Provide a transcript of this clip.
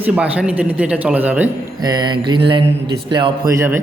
বাসা নিতে নিতে এটা চলে যাবে, green line display of হয়ে যাবে।